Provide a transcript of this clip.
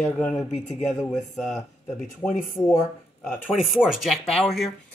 They're going to be together with, there'll be 24. 24 is Jack Bauer here.